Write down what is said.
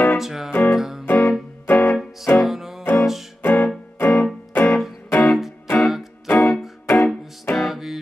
Čakam vso noč. Tik tak tok, ustavi.